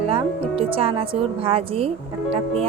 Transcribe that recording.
একটু চানাচুর ভাজি, একটা পেঁয়াজ।